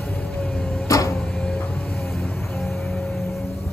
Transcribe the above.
(no speech)